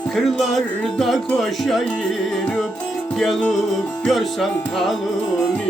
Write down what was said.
Kırlarda koşayırıp gelip görsen halımı.